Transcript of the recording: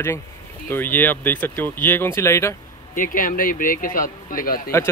तो ये आप देख सकते हो, ये कौन सी लाइट है? ये कैमरा ये ब्रेक के साथ लगाते हैं। अच्छा।